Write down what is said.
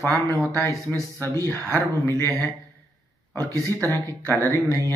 Form में होता है, इसमें सभी हर्ब मिले हैं और किसी तरह की कलरिंग नहीं है।